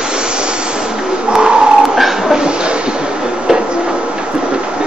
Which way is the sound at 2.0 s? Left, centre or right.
Centre.